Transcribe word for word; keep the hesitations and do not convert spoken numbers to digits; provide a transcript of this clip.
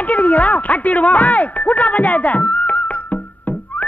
கட்டிடுவீங்களா? கட்டிடுவோம். கூட்டா பஞ்சாயத்தை.